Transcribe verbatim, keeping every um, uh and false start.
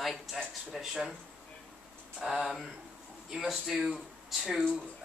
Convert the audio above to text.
Night Expedition. Um, you must do two.